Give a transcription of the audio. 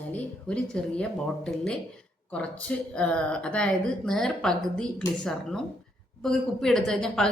ഒരു ചെറിയ ബോട്ടിലിൽ കുറച്ച്, അതായത് നേർ പകുതി ഗ്ലിസറിനും, ഇപ്പോൾ ഒരു കുപ്പി എടുത്തു കഴിഞ്ഞാൽ